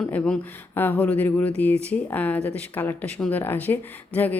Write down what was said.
এবং হলুদের গুঁড়ো দিয়েছি যাতে কালারটা সুন্দর আসে। যাই হোক।